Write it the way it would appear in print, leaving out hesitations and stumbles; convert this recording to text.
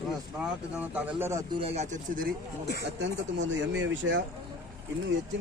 ಸ್ಮರಣಾರ್ಥ ದಿನವನ್ನು ತಾವೆಲ್ಲರೂ ಅದ್ದೂರಿಯಾಗಿ ಆಚರಿಸಿದಿರಿ. ಅತ್ಯಂತ ತುಂಬ ಒಂದು ಹೆಮ್ಮೆಯ ವಿಷಯ. ಇನ್ನೂ ಹೆಚ್ಚಿನ.